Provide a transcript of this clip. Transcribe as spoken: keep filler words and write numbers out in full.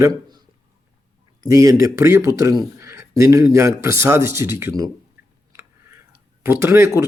നീ എന്റെ പ്രിയപുത്രൻ, നിന്നിൽ ഞാൻ പ്രസാദിച്ചിരിക്കുന്നു. പുത്രനെക്കുറിച്ച്.